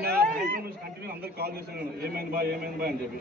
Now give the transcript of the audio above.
సాయంత్రం నుంచి కంటిన్యూ అందరికి కాల్ చేశాను, ఏమైంది బా, ఏమైంది బా అని చెప్పి.